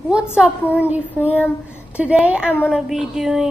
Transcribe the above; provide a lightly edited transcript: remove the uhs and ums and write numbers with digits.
What's up, Burundi fam? Today I'm going to be doing